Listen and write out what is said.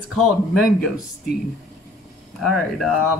It's called mangosteen. Alright,